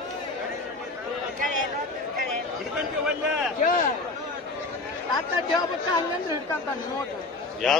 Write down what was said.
ತಾತ ದೇವಬಕ್ಕ ಹಂಗಂದ್ರೆ ಹಿಡ್ಕಂತಾನ ನೋಡ್ರಿ. ಯಾವ?